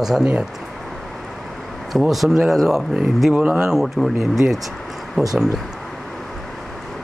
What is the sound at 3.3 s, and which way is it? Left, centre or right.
Speech, right.